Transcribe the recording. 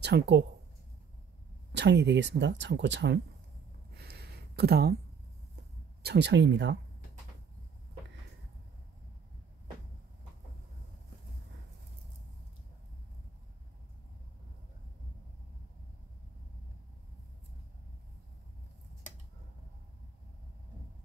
창고 창이 되겠습니다. 창고 창. 그 다음 창창입니다.